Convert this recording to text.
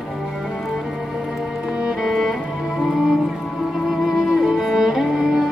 (no speech)